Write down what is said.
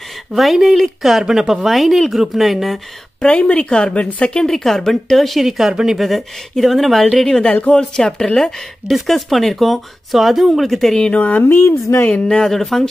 வைனைலிக் carbon, அப்போ vinyl குரூப்னா என்ன? Primary carbon, secondary carbon, tertiary carbon. இப்போ இதை வந்து நம்ம ஆல்ரெடி வந்து அல்கோஹால்ஸ் சாப்டரில் டிஸ்கஸ் பண்ணியிருக்கோம். ஸோ அது உங்களுக்கு தெரியணும். அமீன்ஸ்னா என்ன, அதோட ஃபங்க்ஷன்.